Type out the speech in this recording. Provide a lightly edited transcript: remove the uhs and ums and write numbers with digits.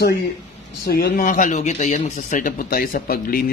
So yun mga kalugit, ayan, magsa-start na po tayo sa paglinis.